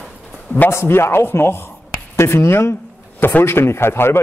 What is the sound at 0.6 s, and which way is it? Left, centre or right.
A man's voice, left.